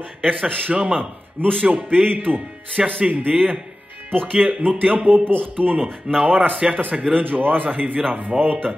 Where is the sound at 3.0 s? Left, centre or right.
Right.